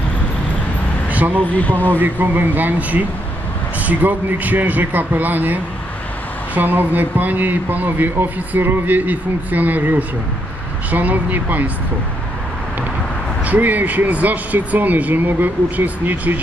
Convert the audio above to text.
Szanowni panowie komendanci, czcigodny księże kapelanie, szanowne panie i panowie oficerowie i funkcjonariusze, szanowni państwo, czuję się zaszczycony, że mogę uczestniczyć.